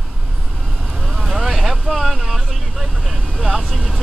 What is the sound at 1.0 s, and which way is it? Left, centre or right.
Speech, centre.